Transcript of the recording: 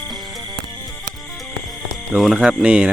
ดูนะครับนี่นะ